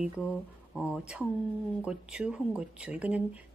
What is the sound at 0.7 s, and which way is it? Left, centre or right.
A woman's voice, centre.